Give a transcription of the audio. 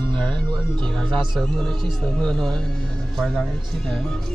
Đấy, lỗi chỉ là ra sớm hơn, exit sớm hơn thôi. Quay ra exit này.